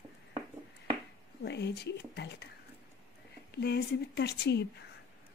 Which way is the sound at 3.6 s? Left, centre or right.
Left.